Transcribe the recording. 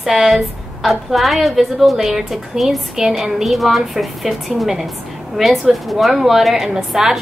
Says, apply a visible layer to clean skin and leave on for 15 minutes. Rinse with warm water and massage.